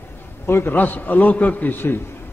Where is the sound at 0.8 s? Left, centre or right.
Left.